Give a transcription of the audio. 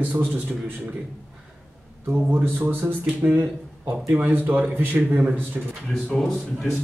Resource distribution के, तो वो रिसोर्सेज कितने ऑप्टिमाइज्ड और एफिशिएंट वे में डिस्ट्रीब्यूट। रिसोर्स।